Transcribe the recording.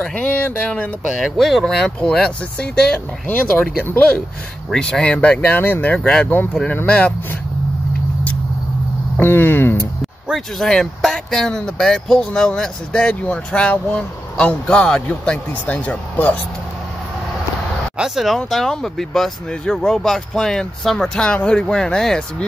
Her hand down in the bag, wiggled around, pulled out, and said, see that? My hand's already getting blue. Reached her hand back down in there, grabbed one, put it in her mouth. Reaches her hand back down in the bag, pulls another one out, says, Dad, you want to try one? On God, you'll think these things are busted. I said, the only thing I'm going to be busting is your Roblox playing, summertime hoodie wearing ass. If you